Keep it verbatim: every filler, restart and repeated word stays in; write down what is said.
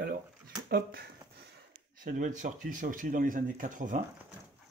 Alors, hop, ça doit être sorti, ça aussi, dans les années quatre-vingts.